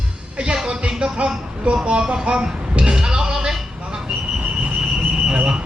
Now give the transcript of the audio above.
ไอ้เหี้ยตัวจริงก็คล่อง ตัวปลอมก็คล่อง อ่ะลองลองดิ อะไรวะ